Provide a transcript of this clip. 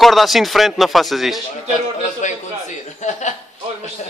Acorda assim de frente, não faças isto. Olha o que vai acontecer. Olha, mas.